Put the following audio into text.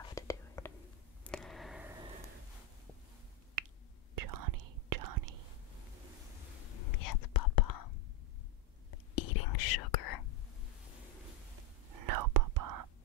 Have to do it. Johnny, Johnny. Yes, Papa. Eating sugar. No, Papa.